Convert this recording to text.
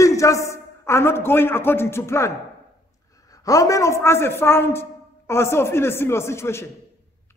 Things just are not going according to plan. How many of us have found ourselves in a similar situation?